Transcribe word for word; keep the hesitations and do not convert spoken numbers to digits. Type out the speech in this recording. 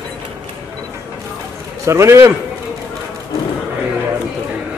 Sharvani ma'am. अरे यार।